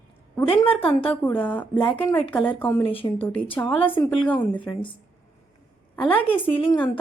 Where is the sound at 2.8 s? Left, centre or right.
Centre.